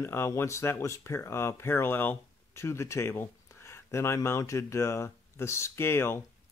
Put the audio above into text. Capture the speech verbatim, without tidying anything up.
Uh, once that was par uh, parallel to the table, then I mounted uh, the scale.